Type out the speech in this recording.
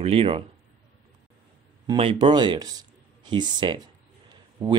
Little. "My brothers," he said, "will.